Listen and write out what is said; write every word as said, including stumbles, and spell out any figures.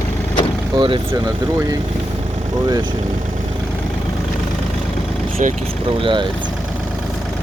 Ореться на другій повишеній. Всякі справляється.